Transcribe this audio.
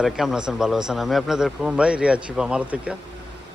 কেমন আছেন? ভালো আছেন? আমি আপনাদের খোকন ভাই, রিয়াদ চিপা মারা থেকে।